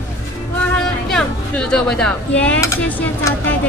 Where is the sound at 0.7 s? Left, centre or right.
Centre.